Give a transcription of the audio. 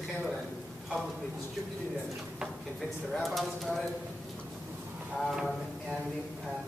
Techeilet and publicly distributed and convinced the rabbis about it. And